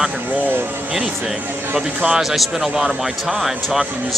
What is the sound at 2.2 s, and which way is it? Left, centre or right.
A man's voice, centre.